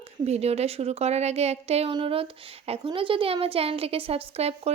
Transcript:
ভিডিওটা শুরু করার আগে একটাই অনুরোধ, এখনও যদি আমার চ্যানেলটিকে সাবস্ক্রাইব করে